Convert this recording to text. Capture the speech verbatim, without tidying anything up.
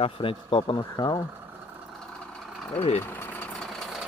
A frente topa no chão. Olha aí.